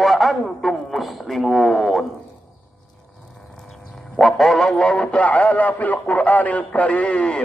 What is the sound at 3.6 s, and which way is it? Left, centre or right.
A man's voice, centre.